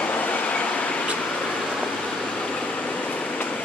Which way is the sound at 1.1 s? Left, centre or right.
Left.